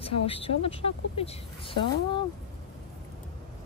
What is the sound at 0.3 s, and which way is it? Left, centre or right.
Speech, centre.